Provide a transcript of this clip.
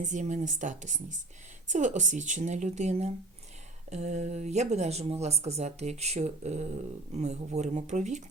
На статусність. Це освічена людина. Я би навіть могла сказати, якщо ми говоримо про вік,